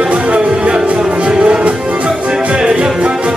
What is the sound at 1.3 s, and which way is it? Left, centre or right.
Music, right.